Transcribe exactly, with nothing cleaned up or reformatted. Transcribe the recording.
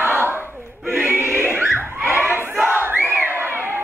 Be exalted!